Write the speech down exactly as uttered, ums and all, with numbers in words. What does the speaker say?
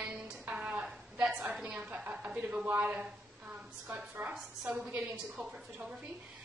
And uh, that's opening up a, a bit of a wider um, scope for us. So we'll be getting into corporate photography.